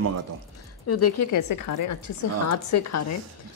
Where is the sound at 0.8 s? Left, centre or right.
Left.